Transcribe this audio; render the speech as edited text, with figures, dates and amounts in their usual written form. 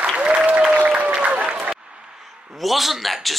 Wasn't that just